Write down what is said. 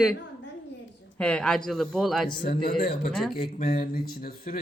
Ondan yeriz. He, acılı, bol acılı bir Sen ne de yapacak? Ekmeğin içine süre.